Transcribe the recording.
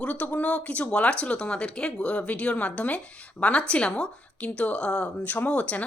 গুরুত্বপূর্ণ কিছু বলার ছিল তোমাদেরকে ভিডিওর মাধ্যমে, বানাচ্ছিলামও, কিন্তু সম্ভব হচ্ছে না।